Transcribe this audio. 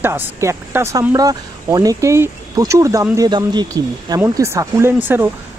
Cactus আমরা অনেকেই প্রচুর দাম দিয়ে কিনি, এমনকি সাকুলেন্টসেরও।